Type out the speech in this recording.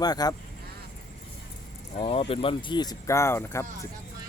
มากครับ อ๋อ เป็นวันที่ 19 นะครับ